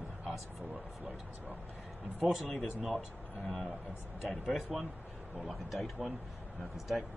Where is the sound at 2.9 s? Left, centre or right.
Centre.